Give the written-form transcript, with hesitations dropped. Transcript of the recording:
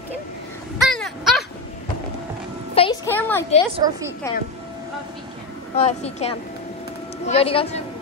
Face cam like this or feet cam? Feet cam. All right, feet cam. You ready, guys?